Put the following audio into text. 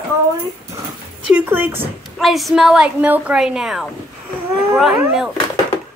Only 2 clicks. I smell like milk right now. Like rotten milk.